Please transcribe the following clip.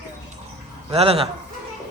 झालं का?